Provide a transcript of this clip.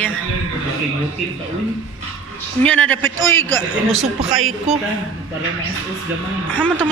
Booking-booking pa uy. Nya na dapat oy, busog pa kayo ko. Para maus gamay. Haman.